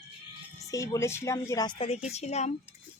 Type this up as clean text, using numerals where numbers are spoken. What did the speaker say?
সেই বলেছিলাম যে রাস্তা দেখেছিলাম।